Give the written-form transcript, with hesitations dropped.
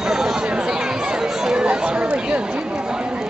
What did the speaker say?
That's really good. We never had.